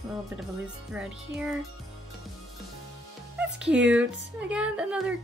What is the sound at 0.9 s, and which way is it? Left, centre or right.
Speech, centre.